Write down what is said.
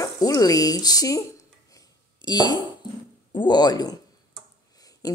O leite e o óleo.